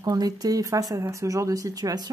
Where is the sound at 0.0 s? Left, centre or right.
Right.